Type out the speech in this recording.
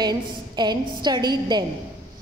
And study them.